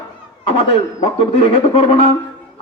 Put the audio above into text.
আমাদের বক্তব্য দীর্ঘায়িত করবো না।